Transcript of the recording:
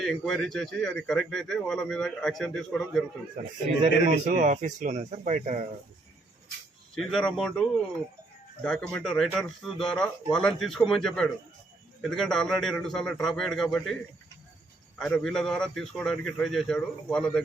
Enquiry చేసి అది correct అయితే వాళ్ళ మీద యాక్షన్ తీసుకోవడం జరుగుతుంది. సీజర్ అమౌంట్ ఆఫీస్లోనే సార్, బయట? Caesar amount document writers ద్వారా వాళ్ళని తీసుకోమని చెప్పాడు. ఎందుకంటే ఆల్రెడీ రెండుసార్లు ట్రాప్ అయ్యాడు కాబట్టి ఆయన వీళ్ళ ద్వారా తీసుకోవడానికి ట్రై చేశాడు. వాళ్ళ దగ్గర.